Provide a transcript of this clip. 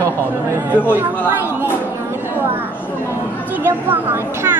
好的那最后一颗了。这个不好看。